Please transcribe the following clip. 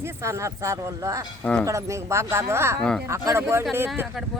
తీస్తున్నారు సార్ వాళ్ళు. ఇక్కడ మీకు బాగా కాదు, అక్కడ పోండి.